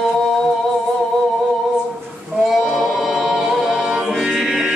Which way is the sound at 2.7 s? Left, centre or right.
Centre.